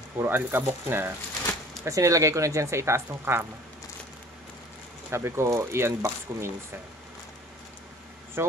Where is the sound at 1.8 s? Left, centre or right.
Right.